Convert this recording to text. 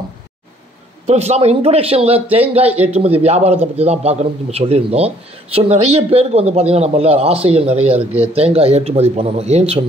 Friends, நம்ம இன்ட்ரொடக்ஷனில் தேங்காய் ஏற்றுமதி வியாபாரத்தை பற்றி தான் பார்க்கணும்னு நம்ம சொல்லியிருந்தோம். ஸோ நிறைய பேருக்கு வந்து பார்த்திங்கன்னா நம்மள ஆசைகள் நிறைய இருக்குது, தேங்காய் ஏற்றுமதி பண்ணணும். ஏன்னு சொன்னால்